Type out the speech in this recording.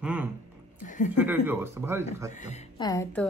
সেটার কি অবস্থা, ভালোই তো খাচ্ছে। হ্যাঁ, তো।